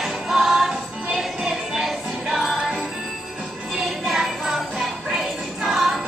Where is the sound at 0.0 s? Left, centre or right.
Centre.